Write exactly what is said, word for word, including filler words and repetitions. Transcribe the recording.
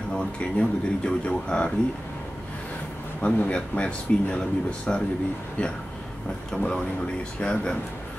Lawan Kenya udah dari jauh-jauh hari, cuman ngeliat match fee-nya lebih besar, jadi ya mereka coba lawan Indonesia dan.